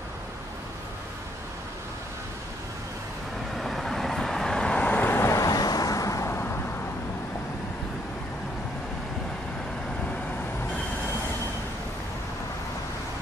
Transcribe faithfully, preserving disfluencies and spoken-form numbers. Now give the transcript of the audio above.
(no speech)